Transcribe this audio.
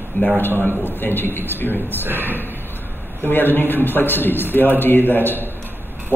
Maritime authentic experience. Then we added new complexities, the idea that